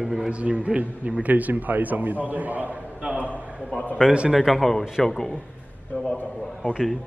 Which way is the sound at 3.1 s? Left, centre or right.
Right.